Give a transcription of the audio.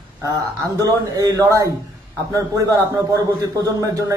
আন্দোলন, এই লড়াই আপনার পরিবার, আপনার পরবর্তী প্রজন্মের জন্য।